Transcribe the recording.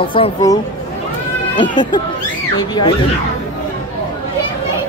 I'm from, fool. Maybe I do.